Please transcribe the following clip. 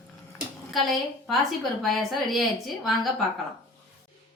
மக்களே, பாசிப்பருப்பு பாயாசம் ரெடி ஆயிடுச்சு. வாங்க பார்க்கலாம்.